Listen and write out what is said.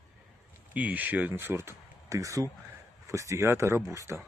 І ще один сорт тису Фастігіата робуста.